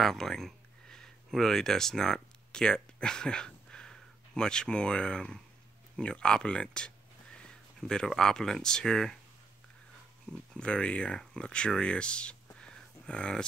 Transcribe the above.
Traveling really does not get much more opulent. A bit of opulence here. Very luxurious. Let's